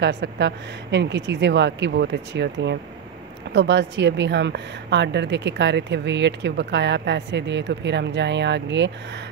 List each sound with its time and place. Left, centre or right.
0.0 s a woman's voice: right